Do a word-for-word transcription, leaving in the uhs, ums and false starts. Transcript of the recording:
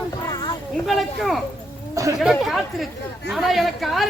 உங்களுக்கும் எனக்கு காத்திருக்கு. ஆனா எனக்கு ஆறு.